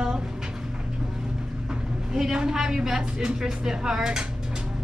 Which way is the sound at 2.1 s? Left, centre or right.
Centre.